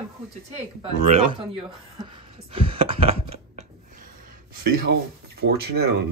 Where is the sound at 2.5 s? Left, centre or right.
Centre.